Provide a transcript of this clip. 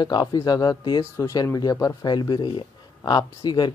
काफ़ी ज़्यादा तेज़ सोशल मीडिया पर फैल भी रही है। आपसी घर।